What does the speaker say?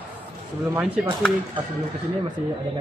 Sebelum main sih pasti pas sebelum kesini masih ada.